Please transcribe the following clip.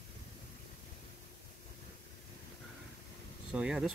So yeah, this